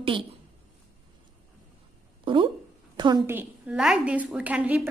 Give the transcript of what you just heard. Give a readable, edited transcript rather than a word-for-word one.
Root 20. Like this we can represent.